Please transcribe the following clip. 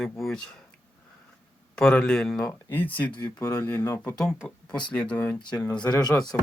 Будуть паралельно, і ці дві паралельно, а потім последовательно заряджатися.